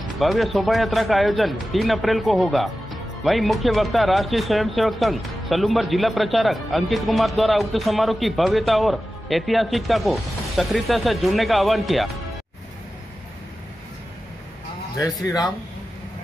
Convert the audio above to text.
भव्य शोभा यात्रा का आयोजन 3 अप्रैल को होगा। वहीं मुख्य वक्ता राष्ट्रीय स्वयंसेवक संघ सलूम्बर जिला प्रचारक अंकित कुमार द्वारा उक्त समारोह की भव्यता और ऐतिहासिकता को सक्रियता से जुड़ने का आह्वान किया। जय श्री राम।